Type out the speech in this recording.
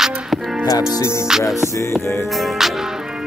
Pepsi, Pepsi.